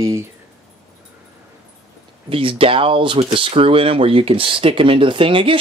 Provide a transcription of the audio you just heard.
These dowels with the screw in them where you can stick them into the thing. I guess